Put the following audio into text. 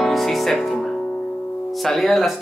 y Si séptima. Salida de las